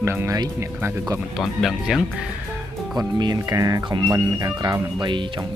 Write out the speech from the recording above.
ដឹងហើយអ្នកខ្លះគឺគាត់មិនទាន់ដឹងអញ្ចឹងគាត់មានការ comment ខាងក្រោមដើម្បីចង់។